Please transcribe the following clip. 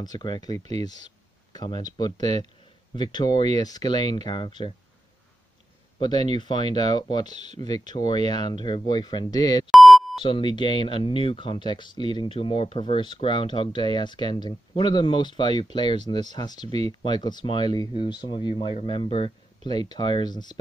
It correctly, please comment, but the Victoria Skillane character. But then you find out what Victoria and her boyfriend did, suddenly gain a new context, leading to a more perverse Groundhog Day-esque ending. One of the most valued players in this has to be Michael Smiley, who some of you might remember played Tires in